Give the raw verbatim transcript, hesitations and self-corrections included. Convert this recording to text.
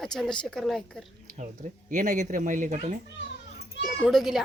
ಚಂದ್ರಶೇಖರ್ ನಾಯ್ಕರ್. ಹೌದ್ರಿ, ಏನಾಗೈತ್ರಿ ಅಮ್ಮ ಇಲ್ಲಿ ಘಟನೆ? ನಮ್ಮ ಹುಡುಗಿಲಿ.